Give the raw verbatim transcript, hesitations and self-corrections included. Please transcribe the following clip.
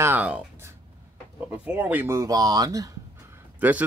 Out. But before we move on, this is